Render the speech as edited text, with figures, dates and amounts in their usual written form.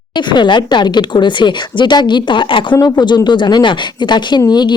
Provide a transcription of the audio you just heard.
ফেলার টার্গেট করেছে, যেটা গীতা এখনও পর্যন্ত জানে না যে তাকে নিয়ে গিয়ে।